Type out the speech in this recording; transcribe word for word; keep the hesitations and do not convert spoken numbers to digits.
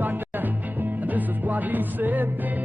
Doctor, and this is what he said.